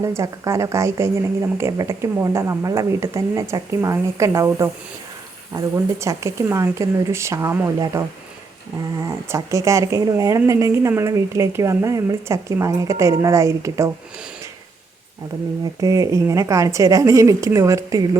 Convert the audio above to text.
ചക്കക്കാലമൊക്കെ ആയി കഴിഞ്ഞിട്ടുണ്ടെങ്കിൽ നമുക്ക് എവിടേക്കും പോകണ്ട, നമ്മളുടെ വീട്ടിൽ തന്നെ ചക്കയും മാങ്ങയൊക്കെ ഉണ്ടാവും കേട്ടോ. അതുകൊണ്ട് ചക്കയ്ക്കും മാങ്ങയ്ക്കൊന്നും ഒരു ക്ഷാമമില്ല കേട്ടോ. ചക്കയൊക്കെ ആർക്കെങ്കിലും വേണമെന്നുണ്ടെങ്കിൽ നമ്മളെ വീട്ടിലേക്ക് വന്നാൽ നമ്മൾ ചക്കയും മാങ്ങയൊക്കെ തരുന്നതായിരിക്കും കേട്ടോ. അപ്പം നിങ്ങൾക്ക് ഇങ്ങനെ കാണിച്ചു തരാനേ എനിക്ക് നിവർത്തിയുള്ളൂ.